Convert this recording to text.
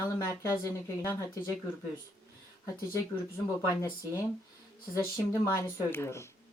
Merkez Yeni Köyü'nden Hatice Gürbüz. Hatice Gürbüz'ün babaannesiyim. Size şimdi mani söylüyorum.